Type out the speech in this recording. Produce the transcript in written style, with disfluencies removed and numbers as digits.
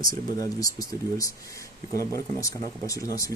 Ser abordados em vídeos posteriores. E colabore com o nosso canal, compartilhe os nossos vídeos.